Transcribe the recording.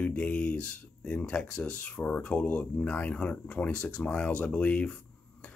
Days in Texas for a total of 926 miles, I believe.